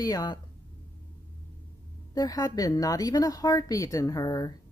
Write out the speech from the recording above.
There had been not even a heartbeat in her.